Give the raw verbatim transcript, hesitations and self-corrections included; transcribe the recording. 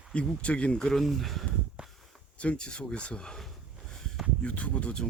이국적인 그런 정치 속에서 유튜브도 좀.